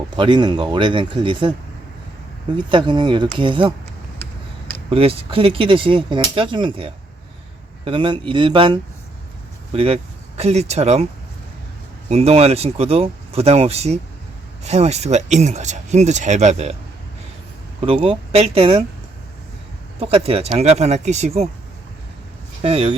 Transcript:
버리는 거, 오래된 cleat을 여기다 그냥 이렇게 해서 우리가 cleat 끼듯이 그냥 껴주면 돼요. 그러면 일반 우리가 cleat처럼 운동화를 신고도 부담 없이 사용하실 수가 있는 거죠. 힘도 잘 받아요. 그리고 뺄 때는 똑같아요. 장갑 하나 끼시고 그냥 여기.